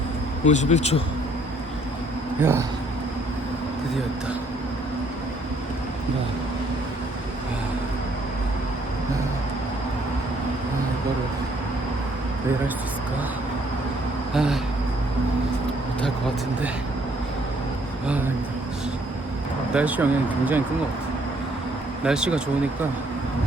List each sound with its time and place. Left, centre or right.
0.4 s speech: left
2.4 s speech: centre
14.3 s speech: centre
19.7 s speech: centre
22.0 s speech: centre